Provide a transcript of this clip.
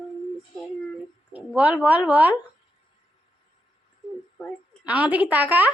বল বল বল, আমার দিকে তাকা।